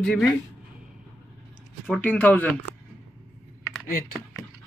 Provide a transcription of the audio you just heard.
GB, 14,000. 8.